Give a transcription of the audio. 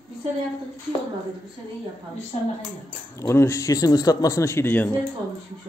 Bir sene yaptık hiç iyi olmadı. Bu sene iyi yapalım. İnşallah iyi yapar. Onun şişesini ıslatmasını şey diyeceğim. Sert olmuşmuş.